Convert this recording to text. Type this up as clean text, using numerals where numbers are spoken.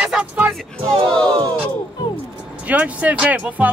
Essa fase. De onde você vem? Vou falar.